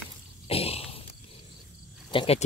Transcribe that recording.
Chắc cái.